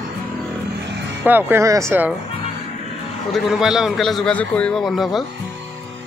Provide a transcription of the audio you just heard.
পূৰা অ'কে হৈ আছে। আৰু যদি কোনোবাই লয়, সোনকালে যোগাযোগ কৰিব বন্ধুসকল।